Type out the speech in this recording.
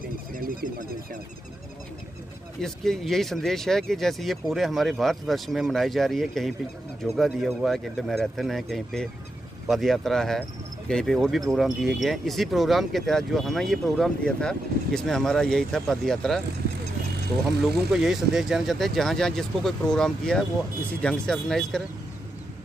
इस रैली के माध्यम से आप? इसके यही संदेश है कि जैसे ये पूरे हमारे भारतवर्ष में मनाई जा रही है, कहीं पे योगा दिया हुआ है, कहीं पे मैराथन है, कहीं पे पद यात्रा है, कहीं पे और भी प्रोग्राम दिए गए हैं। इसी प्रोग्राम के तहत जो हमें ये प्रोग्राम दिया था, इसमें हमारा यही था पद यात्रा। तो हम लोगों को यही संदेश देना चाहते हैं, जहाँ जहाँ जिसको कोई प्रोग्राम किया है वो इसी ढंग से ऑर्गेनाइज करें।